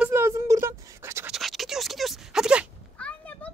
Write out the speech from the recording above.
Lazım buradan. Kaç kaç kaç, gidiyoruz gidiyoruz. Hadi gel. Anne.